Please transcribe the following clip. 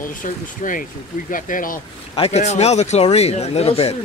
A certain strength. If we've got that all. I could smell the chlorine a little bit.